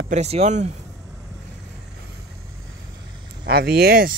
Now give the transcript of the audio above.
Presión a 10.